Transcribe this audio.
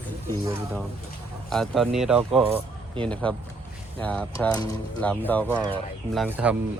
ดีครับพี่น้อง ตอนนี้เราก็นี่นะครับ พรานหลำเราก็กำลังทำ